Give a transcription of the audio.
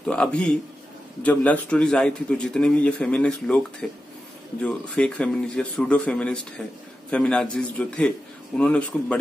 तो अभी जब लव स्टोरीज आई थी तो जितने भी ये फेमिनिस्ट लोग थे, जो फेक फेमिनिस्ट या सूडो फेमिनिस्ट है, फेमिनाजीज जो थे, उन्होंने उसको